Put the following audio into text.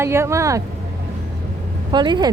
เยอะมาก พอลิเห็น